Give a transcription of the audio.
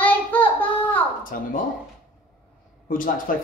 Play football. Tell me more. Who'd you like to play